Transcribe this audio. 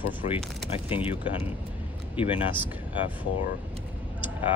For free. I think you can even ask for.